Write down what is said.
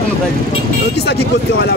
Kisa ki koz travay la?